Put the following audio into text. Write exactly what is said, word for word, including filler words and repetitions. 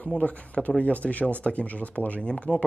Модах, которые я встречал с таким же расположением кнопок.